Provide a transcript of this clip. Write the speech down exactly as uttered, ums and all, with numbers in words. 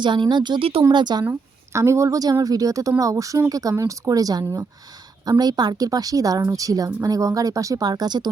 জানি না, যদি তোমরা জানো, আমি বলবো যে আমার ভিডিওতে তোমরা অবশ্যই আমাকে কমেন্টস করে জানিও। আমরা এই পার্কের পাশেই দাঁড়ানো ছিলাম, মানে গঙ্গার এপাশে পার্ক আছে।